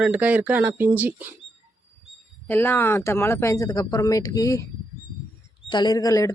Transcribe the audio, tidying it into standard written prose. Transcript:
ரெண்டு காய் இருக்குது, ஆனால் பிஞ்சு. எல்லாம் மழை பெஞ்சதுக்கு அப்புறமேட்டுக்கு தளிர்கள் எடுத்து.